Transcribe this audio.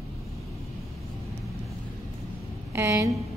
And.